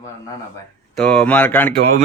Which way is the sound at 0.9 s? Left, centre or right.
Centre.